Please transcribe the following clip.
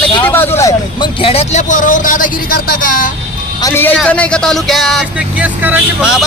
किती बाजूला आहे? मग खेड्यातल्या पोरावर दादागिरी करता का? आम्ही यायचं नाही का तालुक्यात? केस करायची. बाबा.